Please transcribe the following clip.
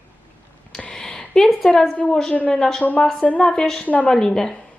Więc teraz wyłożymy naszą masę na wierzch na maliny.